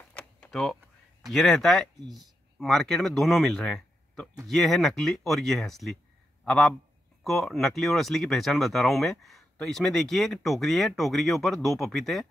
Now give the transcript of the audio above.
तो ये रहता है, मार्केट में दोनों मिल रहे हैं। तो ये है नकली और ये है असली। अब आपको नकली और असली की पहचान बता रहा हूँ मैं। तो इसमें देखिए एक टोकरी है, टोकरी के ऊपर दो पपीते।